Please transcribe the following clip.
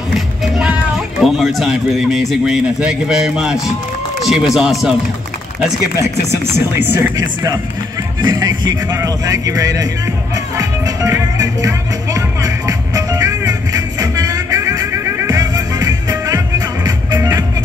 Wow. One more time for the amazing Raina. Thank you very much. She was awesome. Let's get back to some silly circus stuff. Thank you, Carl. Thank you, Raina.